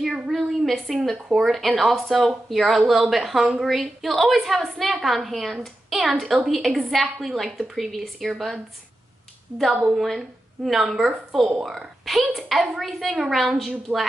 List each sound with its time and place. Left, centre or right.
0.0 s a woman's voice: centre
9.7 s a woman's voice: right
10.1 s a woman's voice: centre